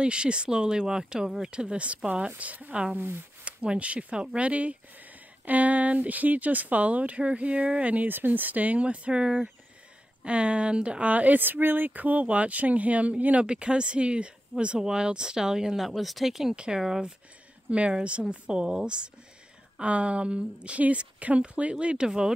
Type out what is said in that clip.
She slowly walked over to this spot when she felt ready, and he just followed her here, and he's been staying with her. And it's really cool watching him, you know, because he was a wild stallion that was taking care of mares and foals. He's completely devoted.